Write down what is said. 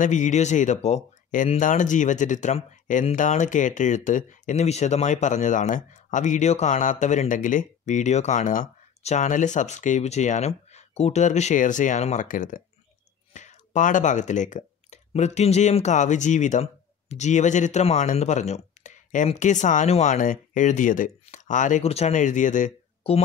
Video ചെയ്തപ്പോൾ എന്താണ് ജീവചരിത്രം, എന്താണ് കേട്ടെഴുത്ത് എന്ന് വിശദമായി പറഞ്ഞതാണ്. ആ വീഡിയോ കാണാത്തവരുണ്ടെങ്കിൽ വീഡിയോ കാണുക. ചാനൽ സബ്സ്ക്രൈബ് ചെയ്യാനും കൂട്ടുകാർക്ക് ഷെയർ ചെയ്യാനും മറക്കരുത്. പാഠഭാഗത്തിലേക്ക്. മൃത്യുഞ്ജയം കാവ്യജീവിതം ജീവചരിത്രമാണെന്ന് പറഞ്ഞു. MK സാനുവാണ് എഴുതിയത്. ആരെക്കുറിച്ചാണ് എഴുതിയത്?